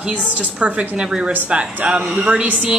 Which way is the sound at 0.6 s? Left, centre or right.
Right.